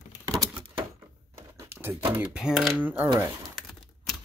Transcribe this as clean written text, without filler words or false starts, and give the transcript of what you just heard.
Take the new pen. All right.